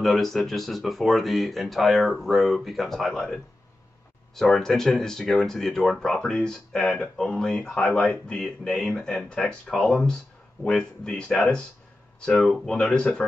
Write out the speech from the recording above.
Notice that just as before, the entire row becomes highlighted. So our intention is to go into the Adorned properties and only highlight the name and text columns with the status. So we'll notice at first